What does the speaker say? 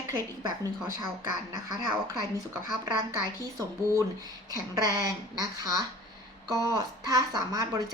เคล็ดอีกแบบหนึ่งของชาวกันนะคะ ถ้าว่าใครมีสุขภาพร่างกายที่สมบูรณ์แข็งแรงนะคะ ก็ถ้าสามารถบริจาค